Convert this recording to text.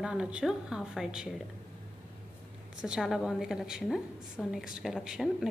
అనొచ్చు, half white shade. So చాలా బాగుంది collection. So next collection.